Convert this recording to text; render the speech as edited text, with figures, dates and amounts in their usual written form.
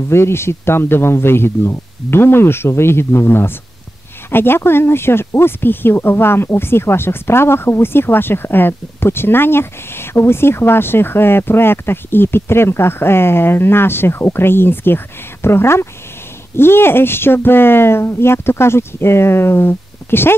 Вирішіть там, де вам вигідно. Думаю, що вигідно в нас. Дякую. Ну що ж, успіхів вам у всіх ваших справах, в усіх ваших починаннях, в усіх ваших проектах і підтримках наших українських програм. І щоб, як то кажуть, кишені.